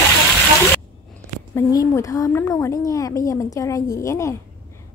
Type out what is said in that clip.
Mình nghe mùi thơm lắm luôn rồi đó nha. Bây giờ mình cho ra dĩa nè.